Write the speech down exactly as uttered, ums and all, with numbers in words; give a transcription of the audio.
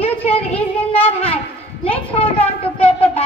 Future is in our hands. Let's hold on to paper bags.